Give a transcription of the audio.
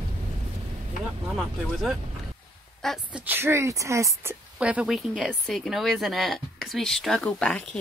Yeah, I'm happy with it. That's the true test whether we can get a signal, isn't it? Because we struggle back